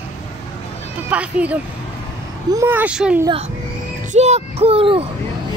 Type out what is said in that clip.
पास में तो माशाअल्लाह चेक करो।